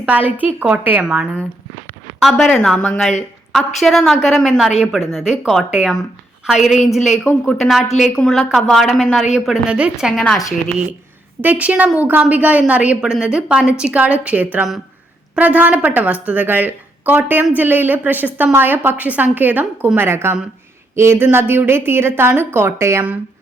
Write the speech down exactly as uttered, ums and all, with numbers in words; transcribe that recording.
Municipality കോട്ടയമാണ്. അപരനാമങ്ങൾ: അക്ഷരനഗരം എന്നറിയപ്പെടുന്നത് കോട്ടയം. ഹൈറേഞ്ചിലേക്കും കുട്ടനാട്ടിലേക്കുമുള്ള കവാടം എന്നറിയപ്പെടുന്നത് ചങ്ങനാശ്ശേരി. ദക്ഷിണ മൂകാംബിക എന്നറിയപ്പെടുന്നത് പനച്ചിക്കാട് ക്ഷേത്രം. പ്രധാനപ്പെട്ട വസ്തുതകൾ: കോട്ടയം ജില്ലയിലെ പ്രശസ്തമായ പക്ഷി സങ്കേതം കുമരകം. ഏത് നദിയുടെ തീരത്താണ് കോട്ടയം?